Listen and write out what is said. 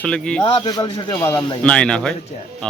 আসলে কি? না, 4300 টাকা বাজার নাই। নাই না ভাই।